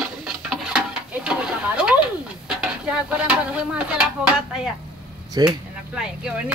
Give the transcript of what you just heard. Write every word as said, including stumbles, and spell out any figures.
Hecho de camarón. ¿Ya se acuerdan cuando fuimos hacia la fogata allá? Sí. En la playa, qué bonito.